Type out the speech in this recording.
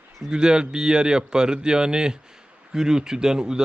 Güzel bir yer yaparız. Yani gürültüden uzak.